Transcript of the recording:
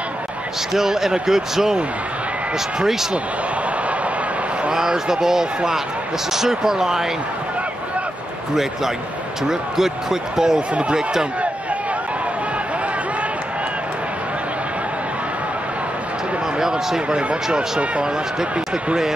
Still in a good zone. It's Priestland. Fires the ball flat. This is super line. Great line. Terrific, good quick ball from the breakdown. Man we haven't seen very much of so far. That's Digby the Gray.